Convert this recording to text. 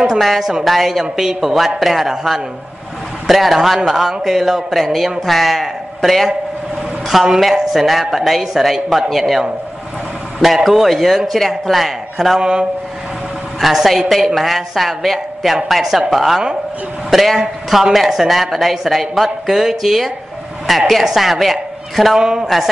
អាត្មាសម្ដែងអំពីប្រវត្តិព្រះអរហន្ត។ ព្រះអរហន្តមួយអង្គគឺលោកព្រះនាមថាព្រះធម្មសេនាបតីសិរីបុត្រ ញាតិញោម ដែលគួរឲ្យយើងជ្រះថ្លាក្នុងអសីតិមហាសាវកទាំង80ព្រះអង្គ។ ព្រះធម្មសេនាបតីសិរីបុត្រគឺជាអគ្គសាវកក្នុងអ